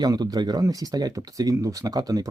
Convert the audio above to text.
Явно тут драйвера не всі стоять, тобто це Windows накатаний.